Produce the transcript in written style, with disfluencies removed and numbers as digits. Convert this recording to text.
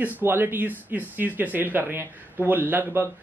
इस क्वालिटी इस चीज़ के सेल कर रहे हैं तो वो लगभग।